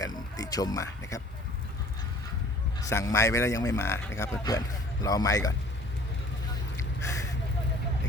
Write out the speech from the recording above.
กันติชมมานะครับ สั่งไม้ไว้แล้วยังไม่มานะครับ เพื่อนๆรอไม้ก่อน